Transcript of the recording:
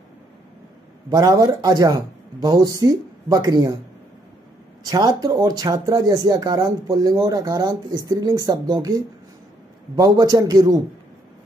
बराबर अजह, बहुत सी बकरियां। छात्र और छात्रा जैसे अकारांत पुल्लिंग और अकारांत स्त्रीलिंग शब्दों की बहुवचन के रूप।